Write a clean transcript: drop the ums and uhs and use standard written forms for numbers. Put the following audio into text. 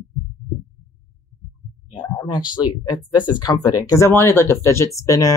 Yeah, I'm actually, this is comforting because I wanted like a fidget spinner.